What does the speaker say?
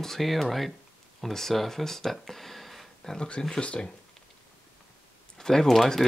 Here, right on the surface. That looks interesting. Flavor-wise, it